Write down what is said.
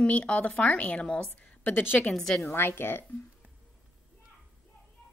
Meet all the farm animals, but the chickens didn't like it.